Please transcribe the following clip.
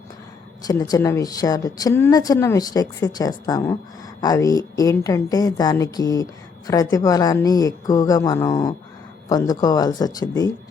చిన్న చిన్న విషయాలు, చిన్న చిన్న మిస్టేక్స్ చేస్తాము. అవి ఏంటంటే దానికి ప్రతిఫలాన్ని ఎక్కువగా మనం పొందుకోవాల్సి వచ్చింది.